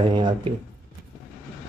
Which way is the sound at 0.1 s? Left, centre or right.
Centre.